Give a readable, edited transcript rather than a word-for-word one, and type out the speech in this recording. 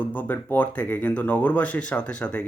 উদ্ভবের পর থেকে কিন্তু নগরবাসীর সাথে সাথে।